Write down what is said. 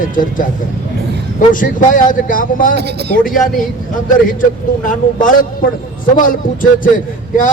ચર્ચા કરી. કૌશિકભાઈ, આજ ગામમાં ઘોડિયાની અંદર હિચકતું નાનું બાળક પણ સવાલ પૂછે છે કે આ